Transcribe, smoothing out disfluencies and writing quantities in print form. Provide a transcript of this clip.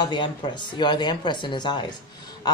The Empress. You are the Empress in his eyes.